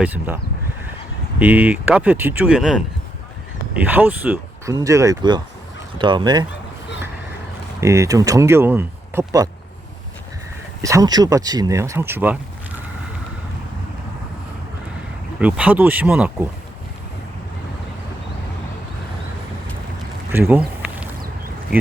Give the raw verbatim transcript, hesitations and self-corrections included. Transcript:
있습니다. 이 카페 뒤쪽에는 이 하우스 분재가 있고요. 그 다음에 이 좀 정겨운 텃밭, 상추밭이 있네요. 상추밭. 그리고 파도 심어놨고, 그리고 이게